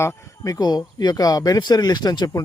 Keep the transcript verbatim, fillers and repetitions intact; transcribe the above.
మీకు ఈ యొక్క బెనిఫిషరీ లిస్ట్ అని చెప్పి.